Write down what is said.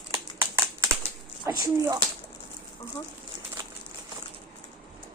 Açılmıyor. Aha.